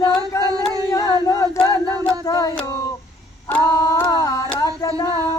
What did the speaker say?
કનૈયાનો જન્મ થયો આ રાતના.